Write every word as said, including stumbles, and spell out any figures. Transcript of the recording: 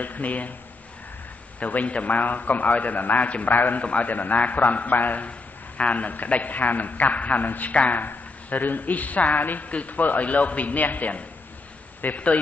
គ្នាទៅវិញទៅមកកុំឲ្យតែនរណាចម្រើនកុំឲ្យតែនរណាក្រាន់បើហានឹងក្តិចហានឹងកាប់ហានឹងឆ្ការរឿងអ៊ីសានេះគឺធ្វើឲ្យលោកវិនាសទាំងពេលផ្ទុយ។